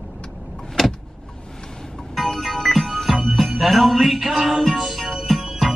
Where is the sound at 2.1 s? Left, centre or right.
Centre.